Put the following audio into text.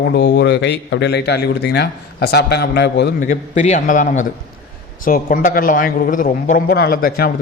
கொண்டு ஒவ்வொரு கை அப்படியே லைட்டாக அள்ளி கொடுத்தீங்கன்னா அது சாப்பிட்டாங்க அப்படின்னா போதும், மிகப்பெரிய அன்னதானம் அது. ஸோ கொண்டக்கடலை வாங்கி கொடுக்குறது ரொம்ப ரொம்ப நல்லது தட்சிணாமூர்த்தி.